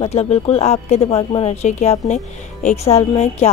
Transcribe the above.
मतलब बिल्कुल आपके दिमाग में होना चाहिए कि आपने एक साल में क्या।